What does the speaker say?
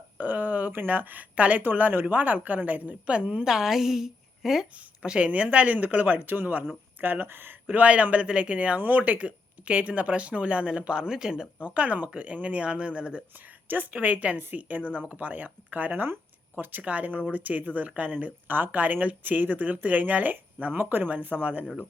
പിന്നെ തലയിൽ തുള്ളാൻ ഒരുപാട് ആൾക്കാരുണ്ടായിരുന്നു. ഇപ്പം എന്തായി? പക്ഷേ ഇനി എന്തായാലും ഹിന്ദുക്കൾ പഠിച്ചു എന്ന് പറഞ്ഞു. കാരണം ഗുരുവായൂർ അമ്പലത്തിലേക്ക് ഇനി അങ്ങോട്ടേക്ക് കയറ്റുന്ന പ്രശ്നമില്ല എന്നെല്ലാം പറഞ്ഞിട്ടുണ്ട്. നോക്കാം നമുക്ക് എങ്ങനെയാണ് എന്നുള്ളത്. Just wait and see എന്ന് നമുക്ക് പറയാം. കാരണം കുറച്ച് കാര്യങ്ങൾ കൂടി ചെയ്തു തീർക്കാനുണ്ട്. ആ കാര്യങ്ങൾ ചെയ്ത് തീർത്ത് കഴിഞ്ഞാലേ നമുക്കൊരു മനസ്സമാധാനമുള്ളൂ.